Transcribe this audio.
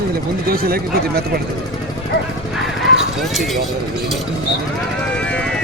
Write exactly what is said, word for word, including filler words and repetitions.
ముందు దోశలేక కొద్దిగా మెత్తపడుతుంది.